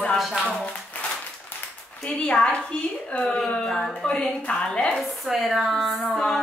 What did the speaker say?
Diciamo. Teriyaki orientale. Questo era, no,